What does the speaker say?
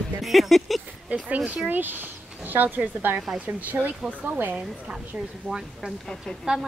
The sanctuary shelters the butterflies from chilly coastal winds, captures warmth from filtered sunlight.